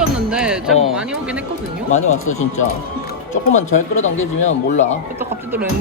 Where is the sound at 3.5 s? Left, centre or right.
Centre.